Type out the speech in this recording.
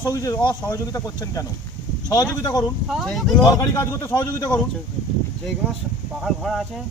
অসহযোগিতা করছেন কেন? সহযোগিতা করুন, সরকারি কাজ করতে সহযোগিতা করুন। যেগুলো পাকার ঘর আছে।